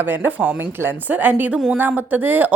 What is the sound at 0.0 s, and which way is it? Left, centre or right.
A woman's voice, right.